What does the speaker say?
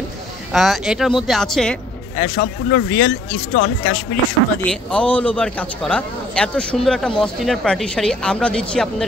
এটার মধ্যে আছে সম্পূর্ণ রিয়েল স্টোন কাশ্মীরি সুতা দিয়ে অল ওভার কাজ করা। এত সুন্দর একটা মসলিনের পার্টি শাড়ি আমরা দিচ্ছি আপনাদের।